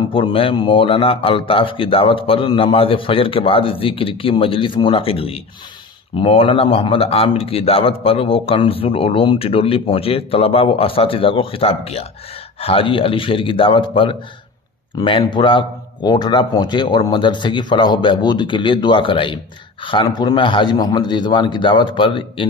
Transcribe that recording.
खानपुर में मौलाना अल्ताफ़ की दावत पर नमाज फजर के बाद जिक्र की मजलिस मुनक़िद हुई। मौलाना मोहम्मद आमिर की दावत पर वो कंजुल उलूम टिडोली पहुँचे, तलबा व असातिज़ा को खिताब किया। हाजी अली शेर की दावत पर मैनपुरा कोटरा पहुँचे और मदरसे की फलाह बहबूद के लिए दुआ कराई। खानपुर में हाजी मोहम्मद रिजवान की दावत पर।